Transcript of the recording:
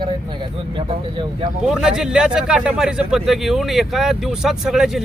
पूर्ण जिल्ह्याचं काटामारीचं पथक येऊन एका दिवसात सगळ्या जिल्ह्यात.